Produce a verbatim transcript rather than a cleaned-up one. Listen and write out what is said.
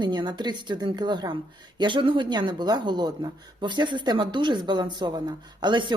На тридцять один кілограм. Я жодного дня не була голодна, бо вся система дуже збалансована, але сьогодні.